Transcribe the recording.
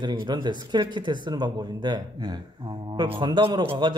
이런데 스케일 키트에 쓰는 방법인데 네. 그걸 건담으로 가가지고.